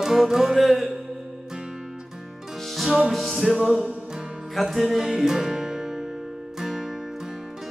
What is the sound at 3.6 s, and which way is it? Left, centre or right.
Music, centre.